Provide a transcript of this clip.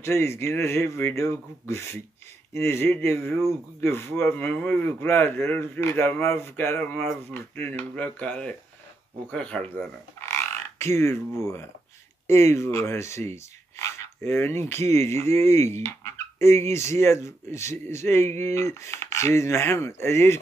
Sayidkiina reer Baydhabo ku gafay, inay reer Baydhabo ku gafo ama kula hadalo ama afkaan ama af muslim ula kaale, wuu ka khaldana. Kibir buu ahaa, ey buu ahaa sayidka. Ninkii eriday eygii Siyaad, eygii Sayid Maxamed adeer.